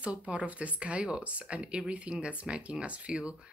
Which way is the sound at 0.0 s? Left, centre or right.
Right.